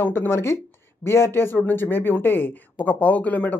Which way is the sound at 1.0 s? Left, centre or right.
Left.